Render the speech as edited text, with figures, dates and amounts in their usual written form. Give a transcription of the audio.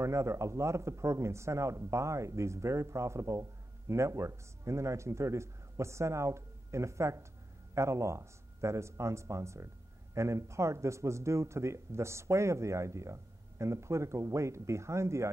Another, a lot of the programming sent out by these very profitable networks in the 1930s was sent out, in effect, at a loss, that is, unsponsored. And in part, this was due to the sway of the idea and the political weight behind the